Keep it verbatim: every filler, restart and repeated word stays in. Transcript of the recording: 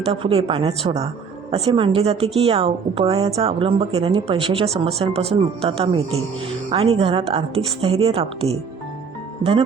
फुले पाण्यात सोडा. असे मानले जाते की या उपायाचा अवलंब केल्याने पैशाच्या समस्यांपासून मुक्तता मिळते आणि घरात आर्थिक स्थैर्य लाभते. धन.